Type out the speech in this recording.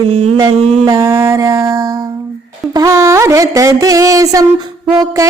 పిల్లల్లారా. భారతదేశం ఒక.